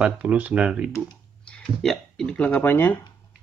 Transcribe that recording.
49.000. Ya, ini kelengkapannya.